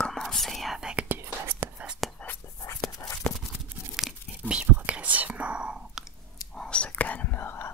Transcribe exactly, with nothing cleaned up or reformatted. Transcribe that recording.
commencer avec du fast, fast, fast, fast, fast. Et puis progressivement, on se calmera.